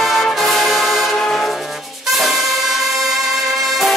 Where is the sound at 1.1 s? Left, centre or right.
Centre.